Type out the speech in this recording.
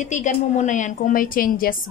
Titigan mo muna yan kung may changes.